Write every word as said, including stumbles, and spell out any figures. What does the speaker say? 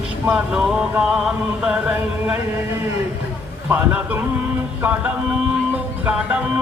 ലോകാന്തരങ്ങൾ പലതും കടന്നു കടന്നു.